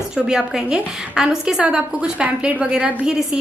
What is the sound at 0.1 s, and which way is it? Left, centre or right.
A woman's voice, centre.